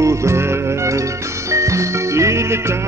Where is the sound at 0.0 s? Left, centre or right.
Right.